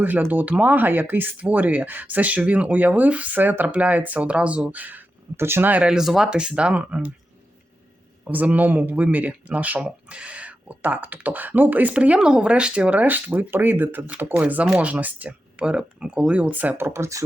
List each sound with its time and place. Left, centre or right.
0.3 s speech: right
5.4 s speech: right
5.8 s speech: centre
8.5 s speech: right